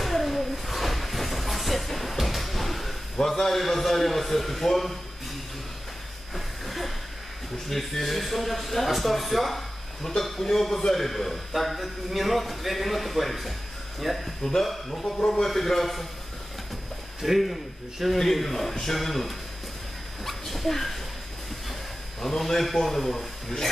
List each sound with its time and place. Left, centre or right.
0.0 s a sound: centre
3.4 s a man's voice: centre
6.3 s a sound: centre
7.7 s a man's voice: centre
14.4 s a man's voice: centre
15.1 s a man's voice: left
15.4 s a man's voice: centre
17.4 s a man's voice: centre
22.2 s a man's voice: centre